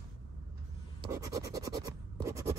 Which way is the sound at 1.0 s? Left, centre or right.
Centre.